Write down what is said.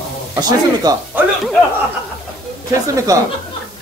아, 싫습니까? 싫습니까?